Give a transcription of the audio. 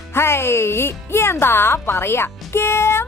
High, എന്താ പറയാ.